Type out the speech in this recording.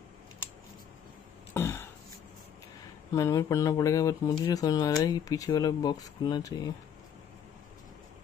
Manual पढ़ना पड़ेगा, but मुझे जो समझ में आ रहा है कि पीछे वाला बॉक्स खुलना चाहिए।